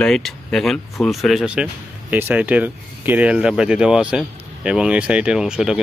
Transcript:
Light দেখেন full fresh আছে। এই সাইডের কেরিয়ালটা বেঁধে দেওয়া আছে এবং এই সাইডের অংশটা।